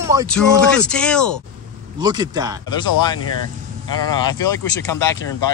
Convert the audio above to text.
Oh my Dude, look at his tail. Look at that. There's a lot in here. I don't know. I feel like we should come back here and buy.